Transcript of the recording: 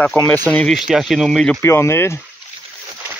Tá começando a investir aqui no milho pioneiro.